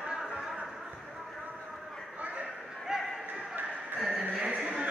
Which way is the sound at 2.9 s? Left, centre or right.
Centre.